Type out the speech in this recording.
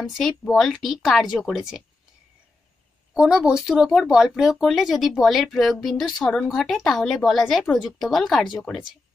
সেই বলটি কার্য করেছে। কোনো বস্তুর ওপর বল প্রয়োগ করলে যদি বলের প্রয়োগ বিন্দু সরণ ঘটে তাহলে বলা যায় প্রযুক্ত বল কার্য করেছে।